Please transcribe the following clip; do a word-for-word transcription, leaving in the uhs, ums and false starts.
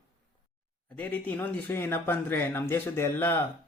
ಅದೇ ರೀತಿ ಇನ್ನೊಂದು ವಿಷಯ ಏನಪ್ಪ ಅಂದರೆ, ನಮ್ಮ ದೇಶದ ಎಲ್ಲ.